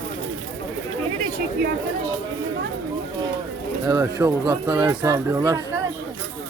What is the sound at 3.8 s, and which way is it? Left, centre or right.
Speech, centre.